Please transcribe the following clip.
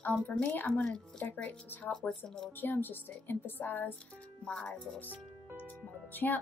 For me, I'm going to decorate the top with some little gems just to emphasize my little champ.